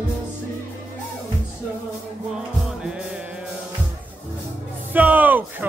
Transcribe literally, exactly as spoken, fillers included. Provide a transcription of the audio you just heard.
Someone else. So